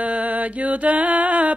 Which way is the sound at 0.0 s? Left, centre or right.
Right.